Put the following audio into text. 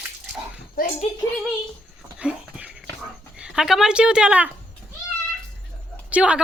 हाका मार चिव त्याला, चिव हाका.